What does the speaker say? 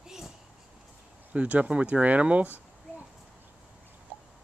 Are you jumping with your animals? Yeah.